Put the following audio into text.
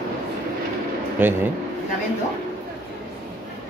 Sí. ¿Está viendo?